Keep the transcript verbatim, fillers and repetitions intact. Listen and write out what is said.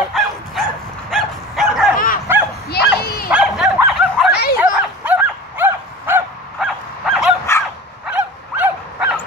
Yeah, yeah, yeah. There you go.